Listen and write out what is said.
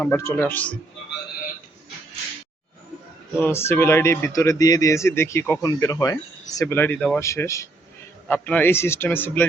Number চলে আসছে। তো সিভিল আইডি ভিতরে দিয়ে দিয়েছি, দেখি কখন বের হয়। সিভিল আইডি দেওয়া শেষ। আপনারা এই সিস্টেমে সিভিল।